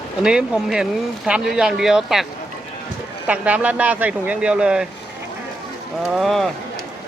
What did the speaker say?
อันนี้ผมเห็นทำอยู่อย่างเดียว ตักน้ำราดหน้าใส่ถุงอย่างเดียวเลย อ๋อ